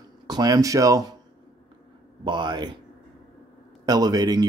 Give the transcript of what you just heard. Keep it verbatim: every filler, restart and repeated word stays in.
clamshell by elevating